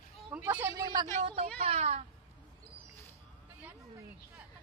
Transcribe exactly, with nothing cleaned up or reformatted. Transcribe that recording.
Kung posibleng magluto pa.